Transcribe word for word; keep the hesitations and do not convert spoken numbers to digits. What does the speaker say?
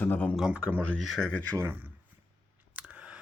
Nową gąbkę może dzisiaj wieczorem.